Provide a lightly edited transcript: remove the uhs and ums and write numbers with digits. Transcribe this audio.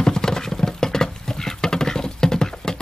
(no speech)